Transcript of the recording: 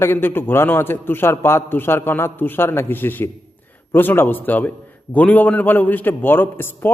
কিন্তু একটু ঘোরানো আছে, তুষারপাত, তুষারকণা, তুষার নাকি শিশির? প্রশ্নটা বুঝতে হবে। ঘনীভবনের ফলে ভূপৃষ্ঠে বরফ স্পট।